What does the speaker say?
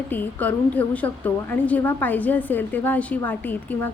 करून ठेवू शकतो आणि जेव्हा पाहिजे असेल तेव्हा अशी वाटीत किंवा.